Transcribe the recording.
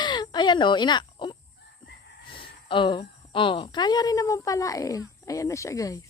Ayan oh, oh, kaya rin naman pala eh. Ayan na siya, guys.